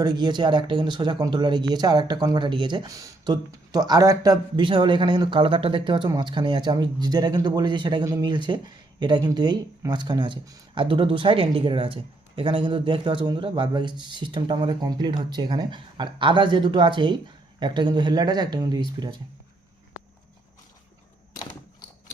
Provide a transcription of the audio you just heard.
গিয়েছে, আর একটা কিন্তু সোজা কন্ট্রোলারে গিয়েছে, আর একটা কনভার্টারে গিয়েছে। তো তো আরও একটা বিষয় হলো, এখানে কিন্তু কালো তারটা দেখতে পাচ্ছ মাঝখানে আছে। আমি যেটা কিন্তু বলেছি সেটা কিন্তু মিলছে, এটা কিন্তু এই মাঝখানে আছে। আর দুটো দু সাইড ইন্ডিকেটার আছে এখানে কিন্তু দেখতে পাচ্ছ বন্ধুরা। বাদ বাকি সিস্টেমটা আমাদের কমপ্লিট হচ্ছে এখানে। আর আদার্স যে দুটো আছে, এই একটা কিন্তু হেডলাইট আছে, একটা কিন্তু স্পিড আছে।